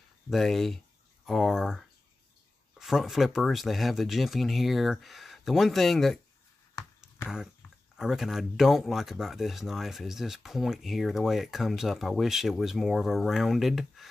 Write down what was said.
They are front flippers. They have the jimping here. The one thing that I reckon I don't like about this knife is this point here, the way it comes up. I wish it was more of a rounded.